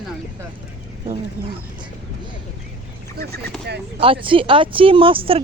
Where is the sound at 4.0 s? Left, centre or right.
Right.